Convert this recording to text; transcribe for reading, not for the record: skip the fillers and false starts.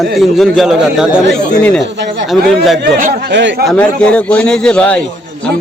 তিনজন গেল, তাতে আমি চিনি না। আমি বললাম যাক, আমি আর কে কই নাই যে ভাই।